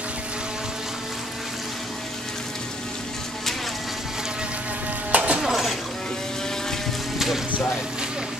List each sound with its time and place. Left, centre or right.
5.1 s a sound: right
5.4 s dishes: centre
7.2 s music: centre